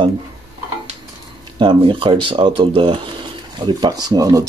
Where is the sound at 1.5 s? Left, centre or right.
Right.